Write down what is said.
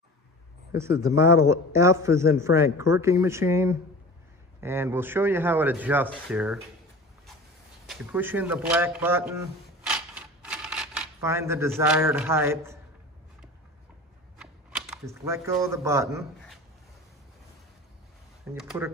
This is the Model F as in Frank corking machine, and we'll show you how it adjusts here. You push in the black button, find the desired height, just let go of the button, and you put a